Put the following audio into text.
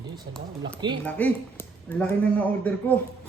Hindi, isa lang. Laki. Ang laki. Ang laki ng na-order ko.